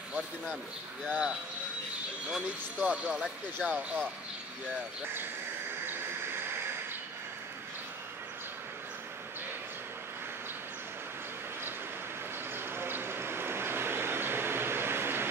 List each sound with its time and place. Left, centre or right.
1.0 s speech: centre
12.5 s vehicle: right